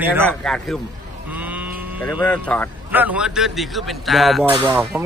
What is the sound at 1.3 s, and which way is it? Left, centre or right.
Sheep, centre.